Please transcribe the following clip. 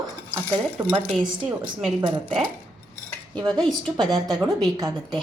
ಹಾಕಿದ್ರೆ ತುಂಬ tasty smell ಬರುತ್ತೆ. ಇವಾಗ ಇಷ್ಟು ಪದಾರ್ಥಗಳು ಬೇಕಾಗುತ್ತೆ.